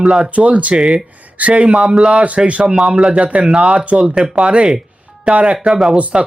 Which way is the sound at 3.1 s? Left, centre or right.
Right.